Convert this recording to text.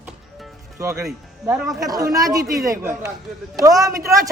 ચોકડી. દર વખત તું ના જીતી જાય કોઈ. તો મિત્રો.